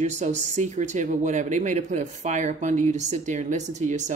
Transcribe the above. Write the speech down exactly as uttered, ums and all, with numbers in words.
You're so secretive or whatever. They may have put a fire up under you to sit there and listen to yourself.